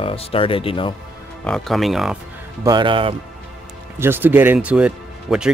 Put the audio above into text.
started, you know, coming off. But just to get into it, what you're